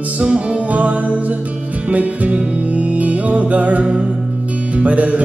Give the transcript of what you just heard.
Was my Creole girl, by the.